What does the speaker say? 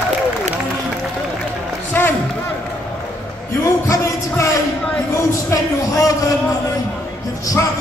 So, you all come here today, you've all spent your hard-earned money, you've travelled.